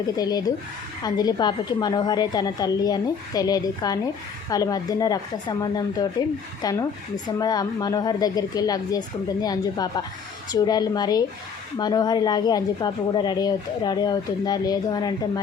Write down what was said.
తెలియదు. అంజలి పాపకి మనోహరే తన తల్లి అని తెలియదు. కానీ వాళ్ళ మధ్యన రక్త సంబంధంతో తను మిస్సమ్మ మనోహర్ దగ్గరికి వెళ్ళి హగ్ చేసుకుంటుంది అంజు పాప. చూడాలి మరి మనోహరి లాగే అంజు పాప కూడా రెడీ అవుతుందా లేదు అని అంటే.